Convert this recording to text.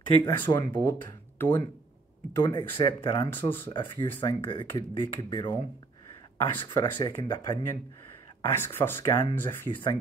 Take this on board. Don't accept their answers if you think that they could be wrong. Ask for a second opinion. Ask for scans if you think.